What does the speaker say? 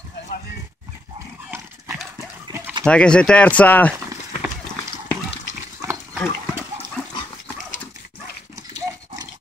Dai che sei terza!